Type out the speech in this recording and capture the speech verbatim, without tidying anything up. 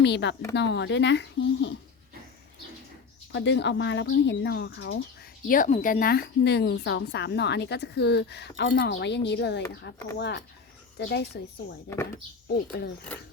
มีแบบหน่อด้วยนะนี่ พอดึงออกมาแล้วเพิ่งเห็นหน่อเขาเยอะเหมือนกันนะหนึ่งสองสามหน่ออันนี้ก็จะคือเอาหน่อไว้อย่างนี้เลยนะคะ เพราะว่า จะได้สวยๆด้วยนะปลูกไปเลยค่ะ